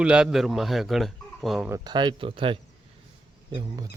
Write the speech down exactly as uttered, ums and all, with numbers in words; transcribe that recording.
ફૂલ આદરમાં હે ઘણે, પણ હવે થાય તો થાય એવું બધું.